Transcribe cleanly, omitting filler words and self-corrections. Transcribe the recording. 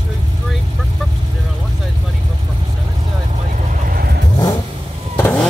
2, 3, brup, brups, because everyone likes those bloody brup, brups. So let's do those bloody brup, brups.